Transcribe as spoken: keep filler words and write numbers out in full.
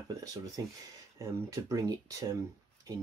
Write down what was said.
That sort of thing, um, to bring it um,